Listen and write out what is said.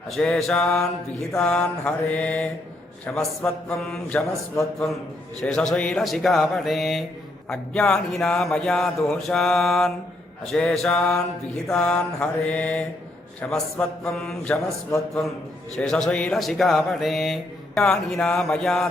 అశేషాన్ విహితాన్ Hare. క్షమస్వత్వం క్షమస్వత్వం శేషశైలశిఖామణే అజ్ఞానినా Maaya దోషాన్ అశేషాన్ విహితాన్ Hare. క్షమస్వత్వం క్షమస్వత్వం శేషశైలశిఖామణే జ్ఞానినా Maaya.